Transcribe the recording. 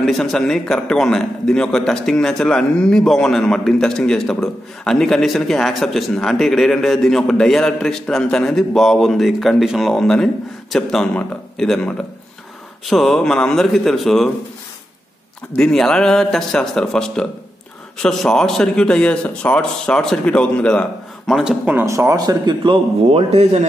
Conditions అన్నీ కరెక్ట్గా ఉన్నాయి. దీని యొక్క టెస్టింగ్ నేచర్లో అన్నీ బాగున్నాయి అనమాట. దీన్ని టెస్టింగ్ చేసేటప్పుడు అన్ని కండిషన్కి యాక్సెప్ట్ చేసింది. అంటే ఇక్కడ ఏంటంటే దీని యొక్క డైఎలక్ట్రిక్ స్ట్రెంత్ అనేది బాగుంది, కండిషన్లో ఉందని చెప్తాం అనమాట. ఇదనమాట. సో మనందరికీ తెలుసు దీన్ని ఎలా టెస్ట్ చేస్తారు first. So short circuit short circuit అవుతుంది కదా, మనం చెప్పుకున్నాం షార్ట్ సర్క్యూట్లో వోల్టేజ్ అనేది.